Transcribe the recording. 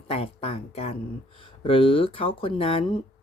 แตกต่างกัน หรือเขาคนนั้น